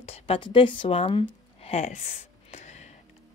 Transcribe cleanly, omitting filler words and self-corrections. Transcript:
But this one has.